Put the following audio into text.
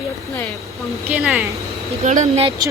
येत नाही, पंखे नाही इकडं.